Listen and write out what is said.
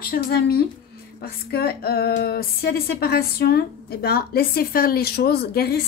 chers amis, parce que s'il y a des séparations, eh ben, laissez faire les choses,